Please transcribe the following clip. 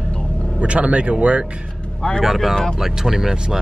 We're trying to make it work. We got about like 20 minutes left.